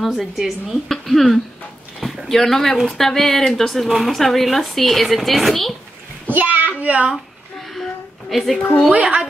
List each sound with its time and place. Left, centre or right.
0.0 s speech: centre
0.8 s speech: centre
6.2 s child singing: right
8.3 s speech: centre
8.9 s speech: right